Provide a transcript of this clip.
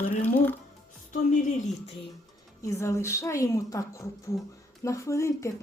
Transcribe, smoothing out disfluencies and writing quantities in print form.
Беремо 100 мл і залишаємо так крупу на хвилин 15.